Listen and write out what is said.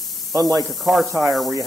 Unlike a car tire where you